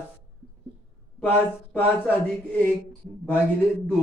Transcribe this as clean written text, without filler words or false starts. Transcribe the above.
5, 5 अधिक 1 भागिले 2.